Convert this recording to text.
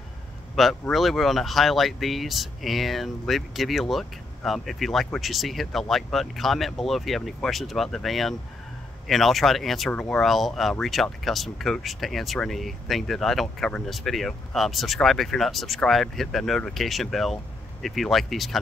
But really, we want to highlight these and give you a look. If you like what you see, hit the like button. Comment below if you have any questions about the van, and I'll try to answer it, or I'll reach out to Custom Coach to answer anything that I don't cover in this video. Subscribe if you're not subscribed. Hit that notification bell if you like these kind